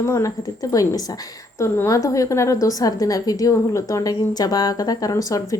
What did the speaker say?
ᱚᱱᱟ ᱠᱷᱟᱹᱛᱤᱨ ᱛᱮ ᱵᱟᱹᱧ ᱢᱮᱥᱟ᱾ ᱛᱚ ᱱᱚᱣᱟ ᱫᱚ ᱦᱩᱭᱩᱜ ᱠᱟᱱᱟ ᱟᱨᱚ ᱫᱚᱥᱟᱨ ᱫᱤᱱᱟᱜ ᱵᱷᱤᱰᱤᱭᱳ᱾ ᱩᱱ ᱦᱤᱞᱳᱜ ᱫᱚ ᱚᱸᱰᱮ ᱜᱤᱧ ᱪᱟᱵᱟ ᱟᱠᱟᱫᱟ, ᱠᱟᱨᱚᱱ ᱥᱚᱨᱴ ᱵᱷᱤᱰᱤᱭᱳ᱾